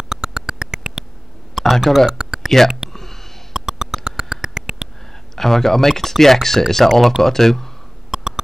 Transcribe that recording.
I gotta... Yeah. Have I got to make it to the exit? Is that all I've got to do?